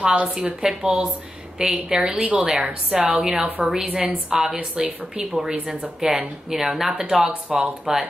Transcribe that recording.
Policy with pit bulls. They're illegal there. So, you know, for reasons, obviously, for people reasons, again, you know, not the dog's fault, but.